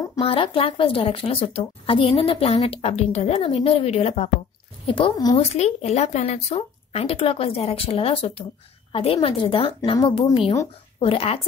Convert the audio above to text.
மாறா clock wise டைரக்ஷனில் சுற்றும். அது என்னென்ன பிளானட் அப்படின்றத நம்ம இன்னொரு வீடியோவில் பார்ப்போம். இப்போது மோஸ்ட்லி எல்லா பிளானட்ஸும் anti clock wise டைரக்ஷனில் தான் சுற்றும். அதே மாதிரி தான் நம்ம பூமியும் ஒரு ஆக்சிஸ்.